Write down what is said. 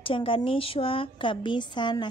Tenganishwa kabisa na.